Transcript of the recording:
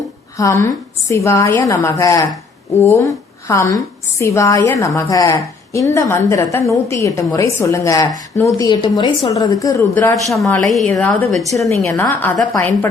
ஹம் சிவாய நமக, ஓம் ஹம் சிவாய நமக. இந்த மந்திரத்தை 108 முறை சொல்லுங்க. 108 முறை சொல்றதுக்கு ருத்ராட்ச மாலை ஏதாவது வச்சிருந்தீங்கன்னா அதை பயன்படுத்த.